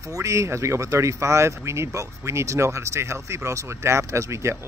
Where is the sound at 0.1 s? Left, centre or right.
Right.